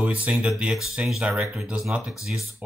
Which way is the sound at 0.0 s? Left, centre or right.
Right.